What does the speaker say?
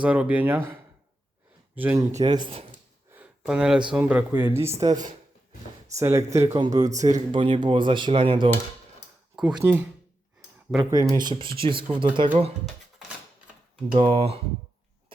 Zarobienia. Grzejnik jest. Panele są, brakuje listew. Z elektryką był cyrk, bo nie było zasilania do kuchni. Brakuje mi jeszcze przycisków do tego. Do